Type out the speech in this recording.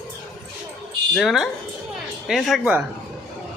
যাবে না? এনে থাকবা?